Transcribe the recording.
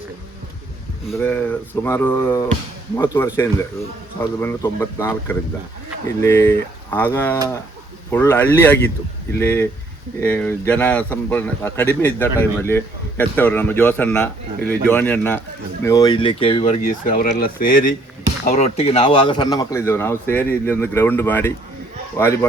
ಅಂದರೆ ಸುಮಾರು 30 ವರ್ಷ ಹಿಂದೆ, 1994ರಿಂದ ಇಲ್ಲಿ ಆಗ ಫುಲ್ ಹಳ್ಳಿ ಆಗಿತ್ತು. ಇಲ್ಲಿ ಜನ ಸಂಪೂರ್ಣ ಕಡಿಮೆ ಇದ್ದ ಟೈಮಲ್ಲಿ ಹೆತ್ತವರು ನಮ್ಮ ಜೋಸಣ್ಣ, ಇಲ್ಲಿ ಜೋನಿಯಣ್ಣ, ನೀವು ಇಲ್ಲಿ KV Varghese ಅವರೆಲ್ಲ ಸೇರಿ, ಅವರೊಟ್ಟಿಗೆ ನಾವು ಆಗ ಸಣ್ಣ ಮಕ್ಕಳಿದ್ದೆವು, ನಾವು ಸೇರಿ ಇಲ್ಲಿ ಒಂದು ಗ್ರೌಂಡ್ ಮಾಡಿ ವಾಲಿಬಾಲ್.